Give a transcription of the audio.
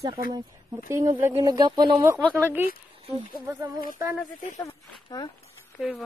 Sa kamay. Mutingog lagi nagapon ng wakwak lagi. Basta mo na si tita. Ha? Kay ba?